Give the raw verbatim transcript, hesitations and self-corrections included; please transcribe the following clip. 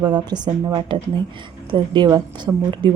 बघा प्रसन्न वाटत नाही. तर देवासमोर दिवा.